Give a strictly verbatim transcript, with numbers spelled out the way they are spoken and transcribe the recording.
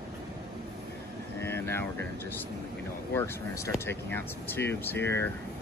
And now we're gonna just, we know it works, we're gonna start taking out some tubes here.